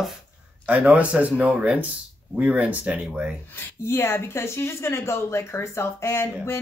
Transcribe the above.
I know it says no rinse. We rinsed anyway. Yeah, because she's just gonna go lick herself. And